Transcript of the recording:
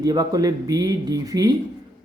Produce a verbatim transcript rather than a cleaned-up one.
দিয়ে ভাগ করলে B D P.